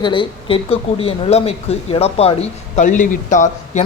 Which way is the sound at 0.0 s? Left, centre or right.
Centre.